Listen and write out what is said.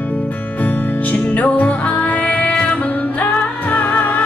You know I am alive.